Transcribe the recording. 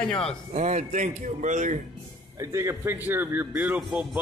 Años. All right, thank you, brother. I take a picture of your beautiful.